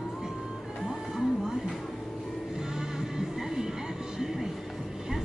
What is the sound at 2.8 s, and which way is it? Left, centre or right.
Music, centre.